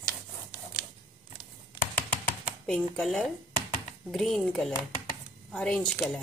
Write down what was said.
Pink color, green color, orange color.